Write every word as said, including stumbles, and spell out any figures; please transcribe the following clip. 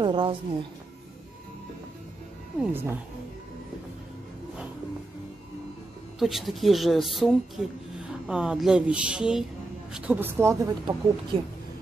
Разные. Ну, не знаю. Точно такие же сумки а, для вещей, чтобы складывать покупки.